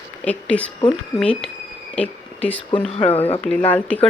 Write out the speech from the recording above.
1 teaspoon मीठ, 1 teaspoon हळद, आपली लाल तिखट.